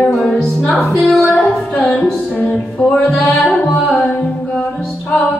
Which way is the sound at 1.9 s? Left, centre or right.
Centre.